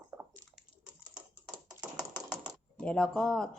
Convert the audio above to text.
เดี๋ยวเราก็